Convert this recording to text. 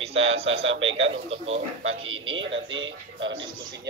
Bisa saya sampaikan untuk pagi ini, nanti diskusinya.